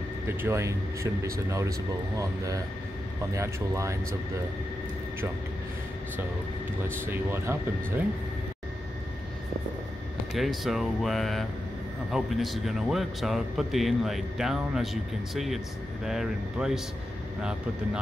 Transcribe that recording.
The join shouldn't be so noticeable on the actual lines of the trunk. So let's see what happens, eh? Okay, so I'm hoping this is going to work. So I've put the inlay down. As you can see, it's there in place, and I put the